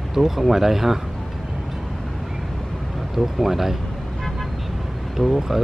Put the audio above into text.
Tuốt ở ngoài đây ha, tuốt ở ngoài đây, tuốt ở.